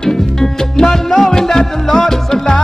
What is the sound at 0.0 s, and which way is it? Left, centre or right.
Music, centre.